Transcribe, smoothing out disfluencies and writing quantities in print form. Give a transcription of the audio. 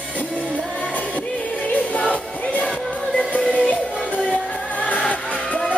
暗い日々も笑顔で振りほどや。